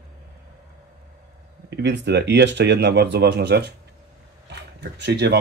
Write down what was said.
I więc tyle. I jeszcze jedna bardzo ważna rzecz. Jak przyjdzie Wam